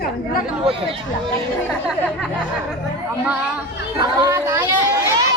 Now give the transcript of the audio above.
அம்மா அம்மா தாயே.